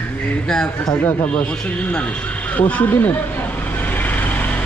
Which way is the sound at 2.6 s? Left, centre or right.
Left.